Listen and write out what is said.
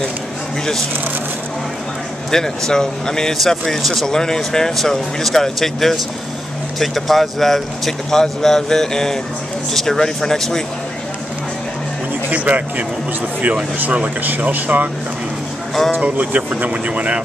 And we just didn't. So, I mean, it's just a learning experience. So we just got to take this, take the positive out of it, and just get ready for next week. When you came back in, what was the feeling? Was sort of like a shell shock? I mean, totally different than when you went out.